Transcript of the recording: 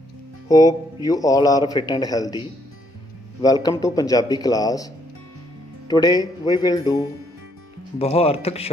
Hope you all are fit and healthy. Welcome to Punjabi class. Today we will do بہو ارتھک۔